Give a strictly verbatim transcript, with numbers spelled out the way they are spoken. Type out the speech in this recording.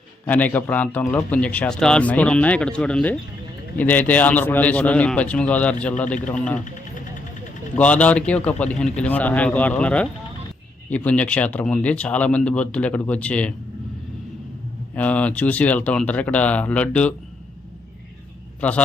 అనేక ప్రాంతంలో పుణ్యక్షేత్రాలు ఉన్నాయి. స్టాల్స్ కూడా ఉన్నాయి ఇక్కడ చూడండి. ఇదైతే ఆంధ్రప్రదేశ్లోని పశ్చిమ గోదావరి జిల్లా దగ్గర ఉన్న గోదావరికి ఒక పదిహేను కిలోమీటర్ల సహాయం దూరంలో కోరుతున్నారు. ఈ పుణ్యక్షేత్రం ఉంది. చాలామంది భక్తులు ఇక్కడికి వచ్చి ఆ, చూసి వెళ్తూ ఉంటారు. ఇక్కడ లడ్డు ప్రసాదం.